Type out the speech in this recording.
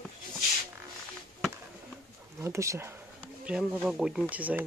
Надо же, прям новогодний дизайн.